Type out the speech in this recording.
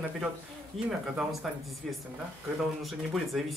Наберет имя, когда он станет известным, да, когда он уже не будет зависеть.